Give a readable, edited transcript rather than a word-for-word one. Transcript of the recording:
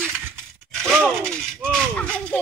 Whoa, whoa.